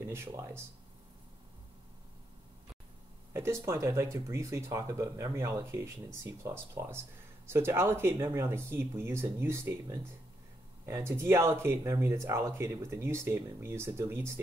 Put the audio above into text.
Initialize. At this point, I'd like to briefly talk about memory allocation in C++. So to allocate memory on the heap, we use a new statement. And to deallocate memory that's allocated with a new statement, we use a delete statement.